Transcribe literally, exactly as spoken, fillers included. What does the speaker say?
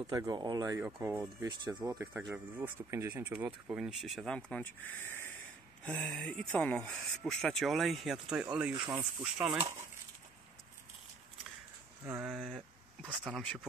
Do tego olej około dwieście złotych, także w dwieście pięćdziesiąt złotych powinniście się zamknąć. I co no, spuszczacie olej. Ja tutaj olej już mam spuszczony. Postaram się